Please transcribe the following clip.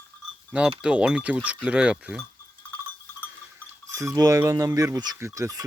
Ne yaptı? 12,5 lira yapıyor. Siz bu hayvandan 1,5 litre süt